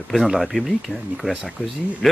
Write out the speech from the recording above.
Le président de la République, Nicolas Sarkozy, le